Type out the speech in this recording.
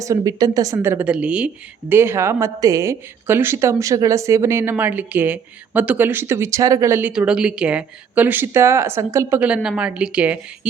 ಬಿಟ್ಟಂಥ ಸಂದರ್ಭದಲ್ಲಿ ದೇಹ ಮತ್ತೆ ಕಲುಷಿತ ಅಂಶಗಳ ಸೇವನೆಯನ್ನು ಮಾಡಲಿಕ್ಕೆ ಮತ್ತು ಕಲುಷಿತ ವಿಚಾರಗಳಲ್ಲಿ ತೊಡಗಲಿಕ್ಕೆ, ಕಲುಷಿತ ಸಂಕಲ್ಪಗಳನ್ನು ಮಾಡಲಿಕ್ಕೆ.